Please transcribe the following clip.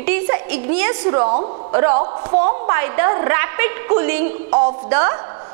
It is a igneous rock formed by the rapid cooling of the